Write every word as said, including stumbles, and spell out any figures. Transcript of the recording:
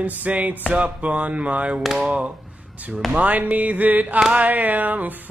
Saints up on my wall to remind me that I am a